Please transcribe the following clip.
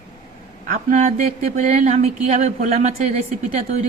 আপনারা দেখতে পেলেন আমি কীভাবে ভোলা মাছের রেসিপিটা তৈরি।